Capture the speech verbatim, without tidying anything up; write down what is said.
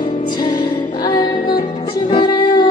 제발 넘지 말아요.